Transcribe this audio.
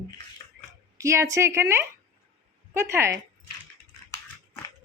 কি আছে এখানে? কোথায়?